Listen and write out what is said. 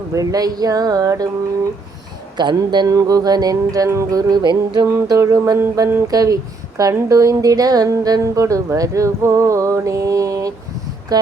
விளையாடும். கந்தன் குகனென்றன் குருவென்றும் தொழுமன்பன் கவி கண்டுய்ந்திட அன்றன்பொடு வருவோனே.